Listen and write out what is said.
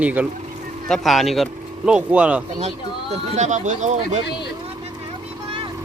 นี่ก็ ถ้าผ่านี่ก็โลกว่าเหรอ แต่ปลาเบิกเอาเบิก